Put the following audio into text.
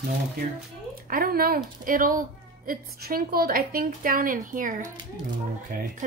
Snow up here? I don't know. It's trickled, I think, down in here. Oh, okay.